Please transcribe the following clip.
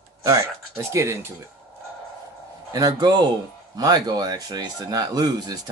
Alright, let's get into it. And our goal, my goal actually, is to not lose this